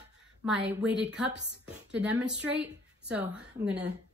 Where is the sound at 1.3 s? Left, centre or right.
Right.